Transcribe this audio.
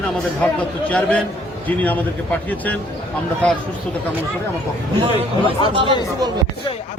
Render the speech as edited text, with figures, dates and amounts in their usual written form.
আমাদের ভারপ্রাপ্ত চেয়ারম্যান যিনি আমাদেরকে পাঠিয়েছেন, আমরা তার সুস্থতা কামনা করে আমার বক্তব্য।